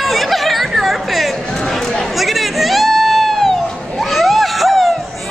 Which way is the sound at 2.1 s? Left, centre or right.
Centre.